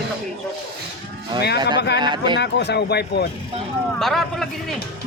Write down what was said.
Mga kamag-anak po na ako sa Ubay po. Barato lagi ni.